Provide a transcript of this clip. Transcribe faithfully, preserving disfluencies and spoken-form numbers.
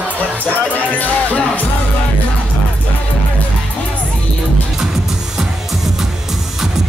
Drop it like it's hot.